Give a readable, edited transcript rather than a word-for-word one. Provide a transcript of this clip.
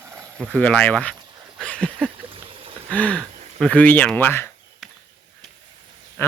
มันคืออะไรวะ มันคืออหย่างวะ